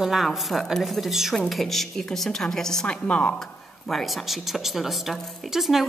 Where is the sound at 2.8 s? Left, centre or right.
Centre.